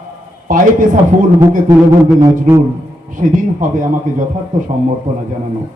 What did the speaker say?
পায়ে পেশা ফুল বুকে তুলে বলবে নজরুল, সেদিন হবে আমাকে যথার্থ সম্বর্ধনা জানানো।